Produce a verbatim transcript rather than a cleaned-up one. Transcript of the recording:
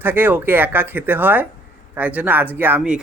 থাকে, ওকে একা খেতে হয়, তাই জন্য আজকে আমি।